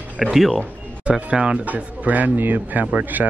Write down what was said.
a deal. So I found this brand new Pampered Chef.